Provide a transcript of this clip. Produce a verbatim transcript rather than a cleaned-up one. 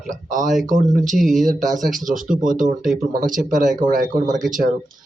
ఆ అకౌంట్ నుంచి ఏదో ట్రాన్సాక్షన్స్ వస్తూ పోతూ ఉంటాయి. ఇప్పుడు మనకు చెప్పారు, ఆ అకౌంట్ ఆ అకౌంట్ మనకి ఇచ్చారు.